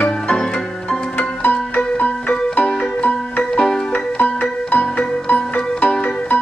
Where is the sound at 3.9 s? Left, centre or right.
Left.